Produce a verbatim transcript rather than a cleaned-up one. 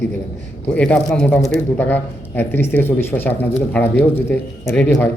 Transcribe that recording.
দেবেন। তো এটা আপনার মোটামুটি দু টাকা তিরিশ থেকে চল্লিশ পয়সা আপনার যদি ভাড়া দিয়েও যদি রেডি হয়।